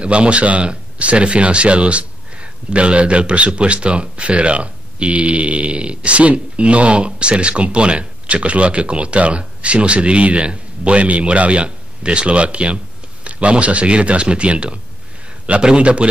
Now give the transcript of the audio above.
Vamos a ser financiados del presupuesto federal. Y si no se descompone Checoslovaquia como tal, si no se divide Bohemia y Moravia de Eslovaquia, vamos a seguir transmitiendo. La pregunta puede